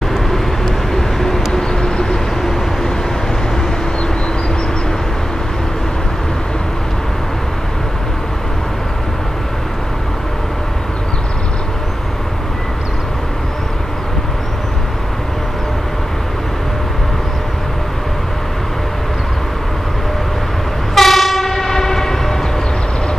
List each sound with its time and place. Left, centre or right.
0.3 s vehicle: centre
20.9 s train: centre